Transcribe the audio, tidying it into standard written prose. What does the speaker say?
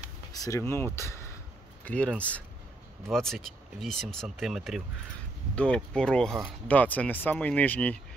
Все рівно от кліренс 28 см до порога. Да, це не самий нижній.